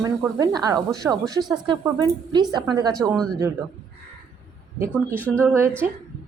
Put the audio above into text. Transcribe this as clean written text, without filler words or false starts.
Comment করবেন আর অবশ্যই অবশ্যই সাবস্ক্রাইব করবেন প্লিজ, আপনাদের কাছে অনুরোধ রইল। দেখুন কী সুন্দর হয়েছে।